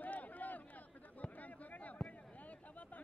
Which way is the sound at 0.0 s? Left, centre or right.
Left.